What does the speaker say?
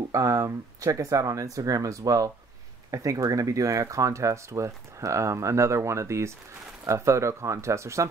Check us out on Instagram as well. I think we're going to be doing a contest with another one of these photo contests or something.